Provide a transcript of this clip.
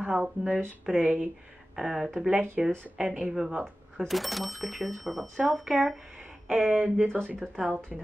Gehaald, neusspray, tabletjes en even wat gezichtsmaskertjes voor wat selfcare. En dit was in totaal 20.